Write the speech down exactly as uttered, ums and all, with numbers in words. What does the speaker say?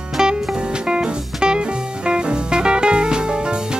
(no speech)